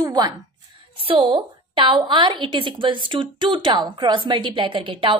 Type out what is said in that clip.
1. So tau r, it is equals to 2 tau, cross multiply करके tau.